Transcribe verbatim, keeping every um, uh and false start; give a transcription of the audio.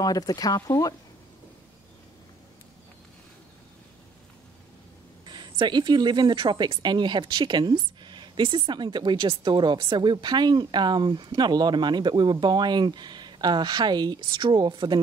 Of the carport. So if you live in the tropics and you have chickens, this is something that we just thought of. So we were paying, um, not a lot of money, but we were buying uh, hay, straw for the